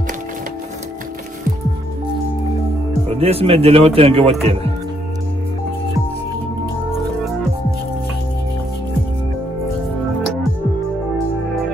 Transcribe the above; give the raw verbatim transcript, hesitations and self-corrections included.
Pradėsime dėlioti ant gyvatėlę.